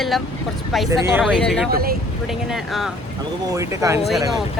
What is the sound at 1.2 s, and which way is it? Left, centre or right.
Speech, centre.